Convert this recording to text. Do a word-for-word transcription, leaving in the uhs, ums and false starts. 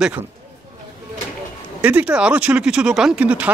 দেখুন, এদিকটা আরও ছিল কিছু দোকান, কিন্তু।